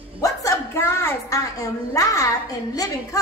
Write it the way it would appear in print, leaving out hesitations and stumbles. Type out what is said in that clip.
What's up, guys? I am live and living color.